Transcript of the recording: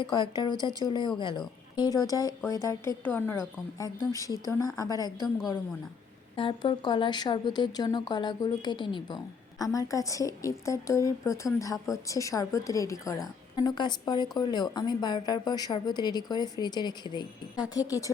কয়েকটা রোজা চলেও গেল। এই রোজায় ওয়েদারটা একটু অন্যরকম, একদম শীতও না আবার একদম গরমও না। তারপর কলার শরবতের জন্য কলাগুলো কেটে নিব। আমার কাছে ইফতার তৈরির প্রথম ধাপ হচ্ছে শরবত রেডি করা। অন্যান্য কাজ পরে করলেও আমি 12টার পর শরবত রেডি করে ফ্রিজে রেখে দেই। সাথে কিছু।